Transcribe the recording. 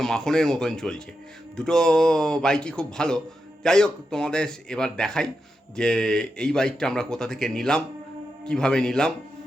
মাখনের মতন চলছে। দুটো বাইকই খুব ভালো। যাই হোক, তোমাদের এবার দেখাই যে এই বাইকটা আমরা কোথা থেকে নিলাম, কিভাবে নিলাম।